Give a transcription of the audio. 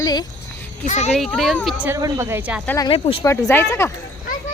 आले की सगळे इकडे येऊन पिक्चर पण बघायचे. आता लागलाय पुष्पा 2, जायचं का?